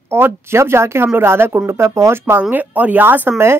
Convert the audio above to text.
और जब जाके हम लोग राधा कुंड पर पहुंच पाएंगे। और यहाँ समय।